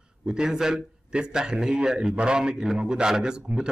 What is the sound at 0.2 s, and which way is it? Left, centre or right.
A man's voice, centre.